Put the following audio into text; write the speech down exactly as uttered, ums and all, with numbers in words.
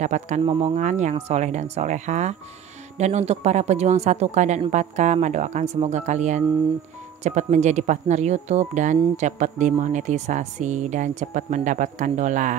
Mendapatkan momongan yang soleh dan soleha. Dan untuk para pejuang satu K dan empat K, Ma doakan semoga kalian cepat menjadi partner YouTube dan cepat dimonetisasi dan cepat mendapatkan dolar.